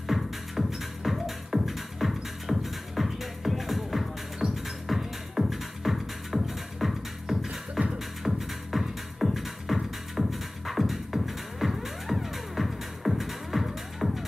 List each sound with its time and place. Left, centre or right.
0.1 s music: centre
4.4 s music: right
4.8 s music: centre